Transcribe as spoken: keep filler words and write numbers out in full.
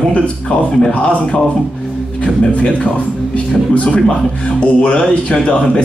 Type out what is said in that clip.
Hunde kaufen, mehr Hasen kaufen. Ich könnte mir ein Pferd kaufen. Ich könnte so viel machen. Oder ich könnte auch ein